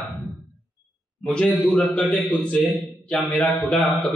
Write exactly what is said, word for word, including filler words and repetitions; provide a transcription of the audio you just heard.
मुझे दूर रख करके खुद से क्या मेरा खुदा कभी।